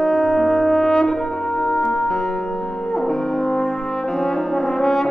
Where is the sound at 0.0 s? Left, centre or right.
Centre.